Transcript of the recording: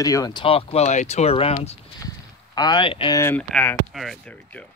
Video and talk while I tour around. I am at, all right, there we go.